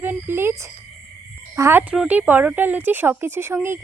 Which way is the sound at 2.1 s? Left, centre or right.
Right.